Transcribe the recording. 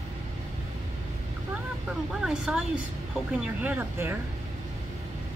Come on up, little one. I saw you poking your head up there.